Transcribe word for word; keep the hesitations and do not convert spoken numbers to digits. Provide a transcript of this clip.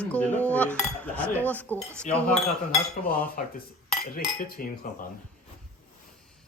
Skål. Det här är, Skål, skål, skål. Jag har hört att den här ska vara faktiskt riktigt fin champagne.